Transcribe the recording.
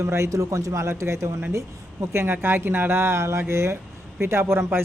రైతులు కొంచెం అలర్ట్గా అయితే ఉండండి. ముఖ్యంగా కాకినాడ అలాగే పిఠాపురం.